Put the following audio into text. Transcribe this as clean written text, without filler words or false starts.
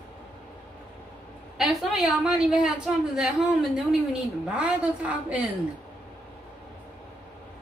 And some of y'all might even have toppings at home and don't even need to buy the toppings.